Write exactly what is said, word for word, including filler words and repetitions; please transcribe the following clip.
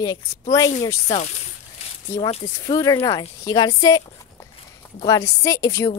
Explain yourself. Do you want this food or not? You gotta sit. You gotta sit if you.